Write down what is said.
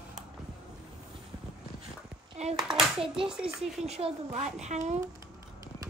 Okay, so this is to control the light panel.